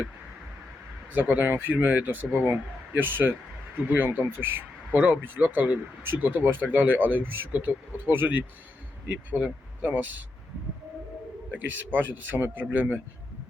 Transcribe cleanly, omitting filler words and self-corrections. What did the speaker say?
Zakładają firmę jednoosobową, jeszcze próbują tam coś porobić, lokal przygotować i tak dalej, ale już otworzyli i potem zamiast jakieś wsparcie, to same problemy.